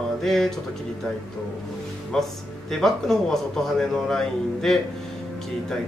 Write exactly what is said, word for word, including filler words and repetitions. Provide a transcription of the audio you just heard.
でちょっと切りたいと思います。で、バックの方は外羽のラインで切りたい。